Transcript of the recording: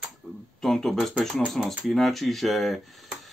tomto bezpečnostnom spínači, že